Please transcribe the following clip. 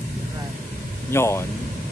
Nhỏ.